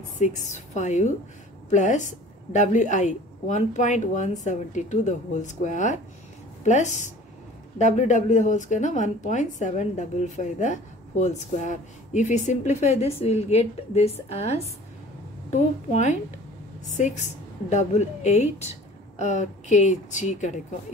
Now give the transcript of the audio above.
65 plus WI 1.172 the whole square plus WW the whole square na 1.755 the whole square. If we simplify this, we will get this as 2.688 kg கிடைக்கும்.